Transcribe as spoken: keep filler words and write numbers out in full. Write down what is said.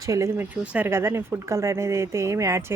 చేయలేదు. మీరు చూసారు కదా, నేను ఫుడ్ కలర్ అనేది అయితే ఏమి యాడ్ చేయలేదు.